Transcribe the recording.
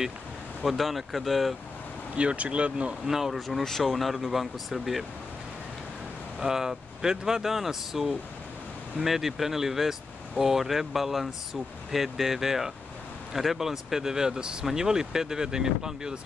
Od dana kada je očigledno naoružan ušao u Narodnu banku Srbije. Pre 2 dana su mediji preneli vest o rebalansu PDV-a. Rebalans PDV-a, da su smanjivali PDV, da im je plan bio da